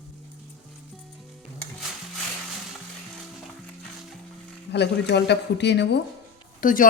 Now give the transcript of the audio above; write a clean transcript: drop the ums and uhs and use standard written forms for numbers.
ভালো করে জলটা ফুটিয়ে নেব। তো জল।